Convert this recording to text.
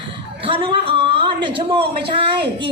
เขานึกว่าอ๋อ1 ชั่วโมงไม่ใช่